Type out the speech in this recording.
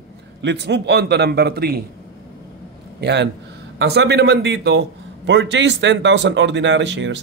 Let's move on to number 3. Yan. Ang sabi naman dito, purchase 10,000 ordinary shares.